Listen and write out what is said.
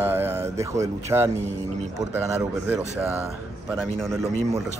Dejo de luchar ni me importa ganar o perder, o sea, para mí no es lo mismo el resultado.